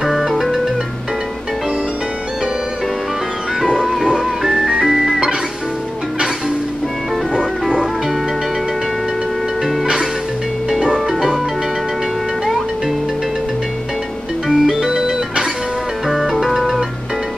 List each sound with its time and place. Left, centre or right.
0.0 s music: centre
3.6 s music: centre
4.5 s ice cream truck: centre
10.9 s music: centre
14.5 s music: centre
16.1 s music: centre